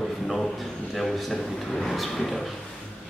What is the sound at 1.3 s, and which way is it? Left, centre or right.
Speech, centre.